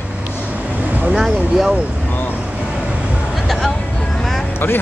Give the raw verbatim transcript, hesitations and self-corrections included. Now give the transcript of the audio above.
เอาหน้าอย่างเดียว อ๋อ แล้วจะเอาถุงมา เอานี่。